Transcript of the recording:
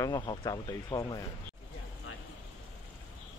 嘅學習嘅地方咧。